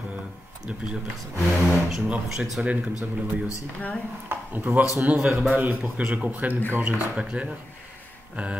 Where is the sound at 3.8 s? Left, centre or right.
Left.